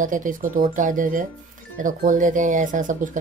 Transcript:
जाते हैं तो इसको तोड़ ताड़ देते हैं या तो खोल देते हैं या ऐसा सब कुछ।